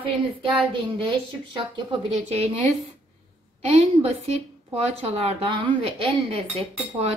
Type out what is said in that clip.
Misafiriniz geldiğinde şipşak yapabileceğiniz en basit poğaçalardan ve en lezzetli poğaça.